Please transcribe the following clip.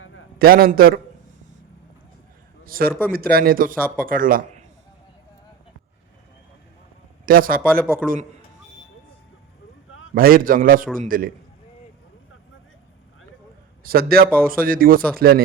त्यानंतर सर्पमित्राने तो साप पकडला. त्या सापाला पकडून बाहेर जंगलात सोडून दिले. सध्या पावसाचे दिवस असल्याने.